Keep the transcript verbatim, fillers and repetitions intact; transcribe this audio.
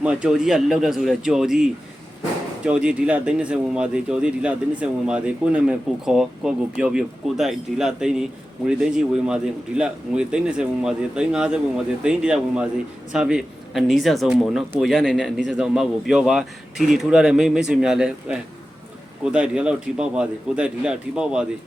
မကြော်ကြီးကလောက်တဲ့ဆိုတဲ့ကြော်ကြီးကြော်ကြီးဒီလသုံးရာ့နှစ်ဆယ်ဝင်ပါစေကြော်ကြီးဒီလသုံးရာ့နှစ်ဆယ်ဝင်ပါစေကိုနာမည်ကိုခေါ်ကိုကိုပြောပြီးကိုတိုက်ဒီလသိန်းကြီးငွေသိန်းကြီးဝင်ပါစေဒီလငွေသုံးရာ့နှစ်ဆယ်ဝင်ပါစေသုံးရာ့ငါးဆယ်ဝင်ပါစေသိန်းတစ်ရာဝင်ပါစေစဖြင့်အနီးစပ်ဆုံးပေါ့နော်ကိုရနိုင်တဲ့အနီးစပ်ဆုံးအမောက်ကိုပြောပါထီထီထိုးထားတဲ့မိတ်မိတ်ဆွေများလည်းအဲကိုတိုက်ဒီလောက်ထီပေါက်ပါစေကိုတိုက်ဒီလောက်ထီပေါက်ပါစေ။